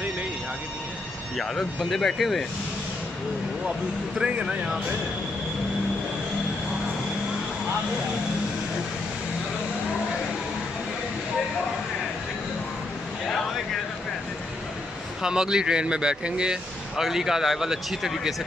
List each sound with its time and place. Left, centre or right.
1.4 s speech: centre
2.1 s speech: centre
4.2 s speech: centre
15.2 s speech: centre
16.9 s speech: centre